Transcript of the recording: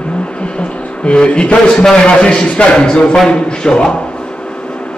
I to jest chyba najważniejszy wskaźnik, zaufanie do Kościoła.